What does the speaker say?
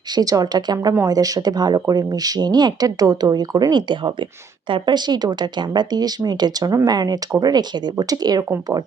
সেই জলটাকে আমরা ময়দার সাথে ভালো করে মিশিয়ে নিয়ে একটা ডো তৈরি করে নিতে হবে। তারপর সেই ডোটাকে আমরা 30 মিনিটের জন্য ম্যারিনেট করে রেখে দেবো, ঠিক এরকম।